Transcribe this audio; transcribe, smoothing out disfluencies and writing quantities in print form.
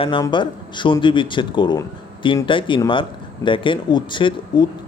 Number, সন্ধি বিচ্ছেদ করুন, 3টায় 3 মার্ক। দেখেন উচ্ছেদ উত।